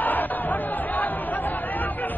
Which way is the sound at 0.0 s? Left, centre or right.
Left.